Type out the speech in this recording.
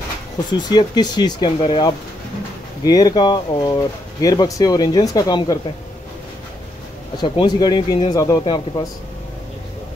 खसूसियत किस चीज़ के अंदर है? आप गियर का और गियर बक्से और इंजन्स का काम करते हैं। अच्छा, कौन सी गाड़ियों के इंजन ज़्यादा होते हैं आपके पास?